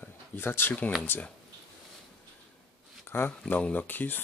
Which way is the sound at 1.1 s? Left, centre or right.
Left.